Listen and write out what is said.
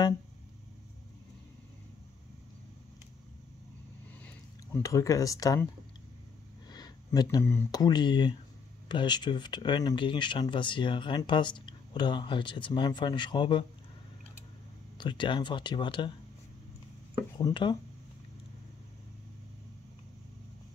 Und drücke es dann mit einem Kuli, Bleistift, irgendeinem Gegenstand, was hier reinpasst, oder halt jetzt in meinem Fall eine Schraube, drückt ihr einfach die Watte runter.